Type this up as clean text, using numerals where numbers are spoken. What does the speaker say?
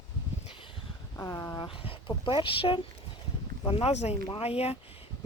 По-перше, вона займає